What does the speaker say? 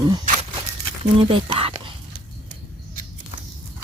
อยู่ในใบตาด